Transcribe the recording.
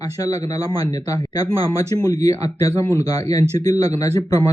अशा लग्नाला मान्यता आहे. त्यात मामाची मुलगी, आत्याचा मुलगा यांच्यातील लग्नाचे प्रमाण.